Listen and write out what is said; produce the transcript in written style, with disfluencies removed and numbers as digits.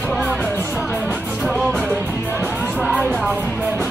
Come sole, come here, it's right out here.